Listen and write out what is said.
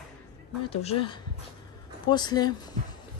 Но это уже после.